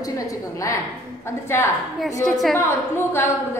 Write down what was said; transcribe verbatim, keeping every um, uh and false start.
வச்சுக்கோங்களேன். வந்துருச்சா? Yes, இது ஒரு சும்மா ஒரு க்ளூக்காக கொடுக்குற.